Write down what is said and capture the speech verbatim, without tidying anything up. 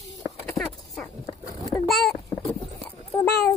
So,